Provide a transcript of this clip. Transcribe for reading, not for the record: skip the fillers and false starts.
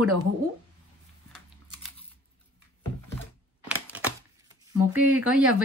Đậu hũ. Một cái gói gia vị.